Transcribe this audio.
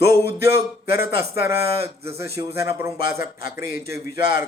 तो उद्योग करत असताना जसं शिवसेना प्रमुख बाळासाहेब ठाकरे यांचे विचार.